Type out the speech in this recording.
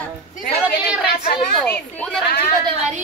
Solo tienen ranchito, unos ranchitos de varilla.